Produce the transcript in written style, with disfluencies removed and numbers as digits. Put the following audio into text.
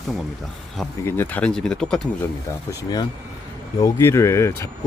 했던 겁니다. 이게 이제 다른 집인데 똑같은 구조입니다. 보시면 여기를 잡고.